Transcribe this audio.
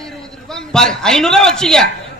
பாரு, 500 ரூபாய் வச்சுக்க.